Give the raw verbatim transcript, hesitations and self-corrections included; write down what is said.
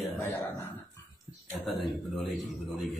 Bayaran anak. Eta dan peduli peduli.